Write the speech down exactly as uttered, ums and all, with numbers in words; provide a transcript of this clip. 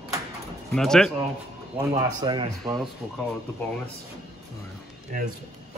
And that's also, it. One last thing, I suppose, we'll call it the bonus, Oh, yeah. is